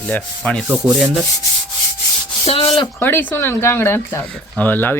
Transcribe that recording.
એટલે પાણી ચોખ્ખું રહે અંદર. તમે ઓલો ખડી સોના ગાંગડા નથી લાવતા. હવે લાવી.